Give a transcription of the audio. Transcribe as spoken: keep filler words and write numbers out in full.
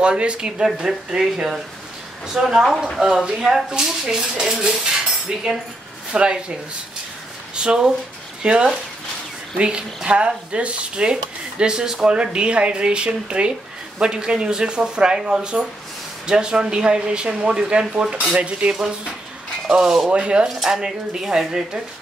Always keep the drip tray here. So now uh, we have two things in which we can fry things. So here we have this tray. This is called a dehydration tray, but you can use it for frying also. Just on dehydration mode, you can put vegetables uh, over here and it will dehydrate it.